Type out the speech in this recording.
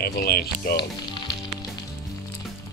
Avalanche dog.